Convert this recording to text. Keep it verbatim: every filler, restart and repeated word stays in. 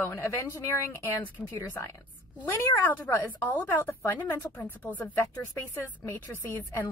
Of engineering and computer science. Linear algebra is all about the fundamental principles of vector spaces, matrices, and